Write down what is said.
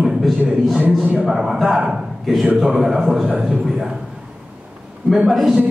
Una especie de licencia para matar que se otorga a las fuerzas de seguridad. Me parece.